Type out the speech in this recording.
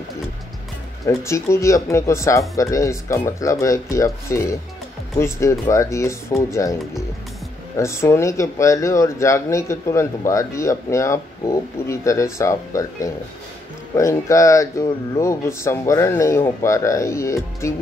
चीकू जी अपने को साफ कर रहे हैं, इसका मतलब है कि अब से कुछ देर बाद ये सो जाएंगे। सोने के पहले और जागने के तुरंत बाद ये अपने आप को पूरी तरह साफ करते हैं। पर इनका जो लोभ संवरण नहीं हो पा रहा है, ये टीवी।